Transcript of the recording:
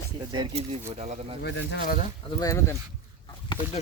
1.5 KG বইটা আলাদা না। ভাই দেন আলাদা। আচ্ছা ভাই, এনে দেন। 14।